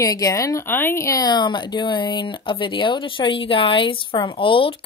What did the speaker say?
Again, I am doing a video to show you guys from old